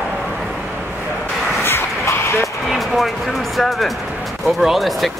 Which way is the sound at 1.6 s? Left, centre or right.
Left.